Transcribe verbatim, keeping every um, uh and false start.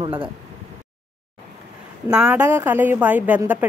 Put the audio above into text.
ഉള്ളത്. നാടകകലയുമായി ബന്ധപ്പെട്ട.